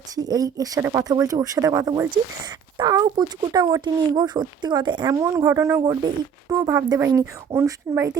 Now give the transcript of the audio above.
এই এর সাথে কথা বলছি, ওর সাথে কথা বলছি, তাও পুচকুটা ওঠেনি গো। সত্যি কথা, এমন ঘটনা ঘটবে একটুও ভাবতে পারিনি। অনুষ্ঠান বাড়িতে।